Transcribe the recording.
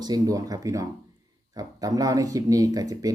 เสี่ยงดวงครับพี่น้อง ครับ ตำลาวในคลิปนี้ก็จะเป็น